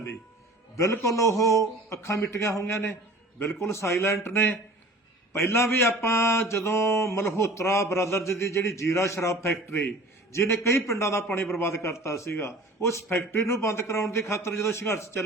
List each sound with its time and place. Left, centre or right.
0.8 s a man's voice: left
3.6 s mantra: left
8.7 s a man's voice: left
11.6 s mantra: left
13.3 s a man's voice: left